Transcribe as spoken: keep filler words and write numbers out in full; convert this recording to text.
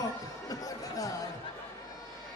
Blood.